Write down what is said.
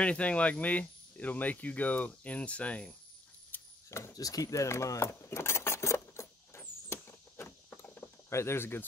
Anything like me, it'll make you go insane. So just keep that in mind. Right there's a good